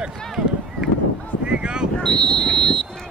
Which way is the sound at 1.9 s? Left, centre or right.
Left.